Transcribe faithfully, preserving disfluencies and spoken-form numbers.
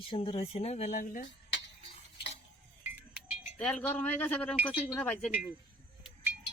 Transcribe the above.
সুন্দর হয়েছে না বেলাগুলো? তেল গরম হয়ে গেছে, এবার আমি কচুরিগুলো ভাজতে নিব।